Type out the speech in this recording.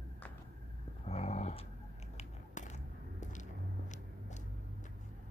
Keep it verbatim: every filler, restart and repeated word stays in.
아.